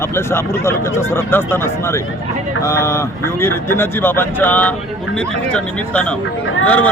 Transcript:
आपल्या शहापूर तालुक्याचं श्रद्धास्थान असणारे योगी रिद्धिनाथजी बाबांच्या पुण्यतिथीच्या निमित्तानं.